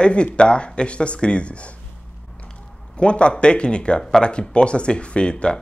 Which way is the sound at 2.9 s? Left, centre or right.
Left.